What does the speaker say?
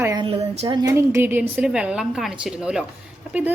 പറയാനുള്ളതെന്ന് വെച്ചാൽ ഞാൻ ഇൻഗ്രീഡിയൻസിൽ വെള്ളം കാണിച്ചിരുന്നല്ലോ. അപ്പോൾ ഇത്